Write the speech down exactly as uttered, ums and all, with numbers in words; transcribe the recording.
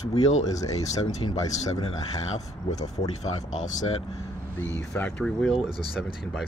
Wheel is a seventeen by seven and a half with a forty-five offset. The factory wheel is a seventeen by